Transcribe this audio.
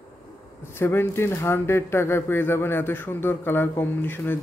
1700 টাকায় পেয়ে যাবেন এত সুন্দর কালার কম্বিনেশনের।